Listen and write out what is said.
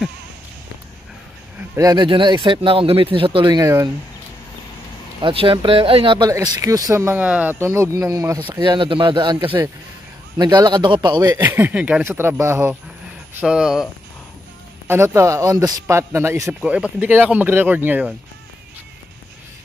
Kaya medyo na-excite na akong gamitin siya tuloy ngayon. At syempre, ay nga pala, excuse sa mga tunog ng mga sasakyan na dumadaan kasi naglalakad ako pa uwi galing sa trabaho. So, ano to, on the spot na naisip ko, eh ba't hindi kaya ako mag-record ngayon?